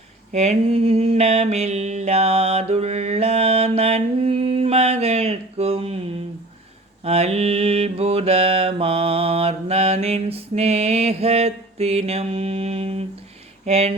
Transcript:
എണ്ണമില്ലാതുള്ള നന്മകൾക്കും അത്ഭുതമാർന്ന നിൻ സ്നേഹത്തിനും.